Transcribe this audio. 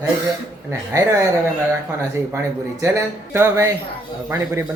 થાય છે અને હાયરો હાયર હવે અમે રાખવાના છે પાણીપુરી ચેલેન્જ. તો ભાઈ, પાણીપુરી.